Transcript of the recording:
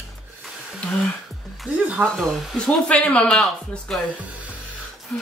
This is hot though. This whole thing in my mouth. Let's go.